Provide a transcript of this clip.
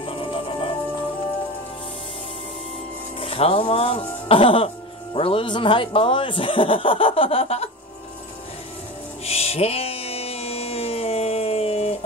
No, no, no, no, no. Come on. We're losing height, boys. Shit.